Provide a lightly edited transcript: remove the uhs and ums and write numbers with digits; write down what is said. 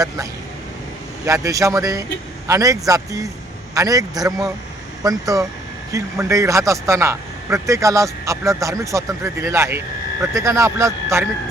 नाही. या देशामध्ये अनेक जाती, अनेक धर्म, पंथ ही मंडळी राहत असताना प्रत्येकाला आपलं धार्मिक स्वातंत्र्य दिलेलं आहे. प्रत्येकानं आपला धार्मिक.